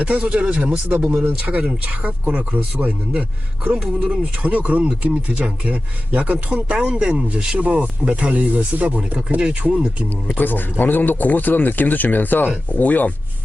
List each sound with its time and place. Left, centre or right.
0.3 s speech: right
1.4 s speech: right
10.3 s speech: left